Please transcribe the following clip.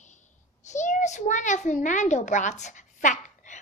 Here's one of Mandelbrot's.